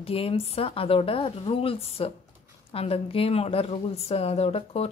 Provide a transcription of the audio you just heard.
Games, அதோட rules, அந்த கேமோட ரூல்ஸு, அதோட கோர்.